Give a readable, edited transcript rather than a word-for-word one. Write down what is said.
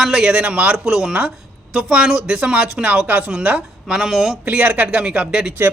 ఏదైనా మార్పులు ఉన్నా, తుఫాను దిశ మార్చుకునే అవకాశం ఉందా, మనము క్లియర్ కట్గా మీకు అప్డేట్ ఇచ్చే.